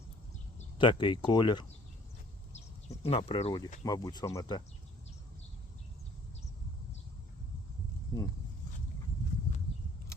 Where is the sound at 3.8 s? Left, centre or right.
Centre.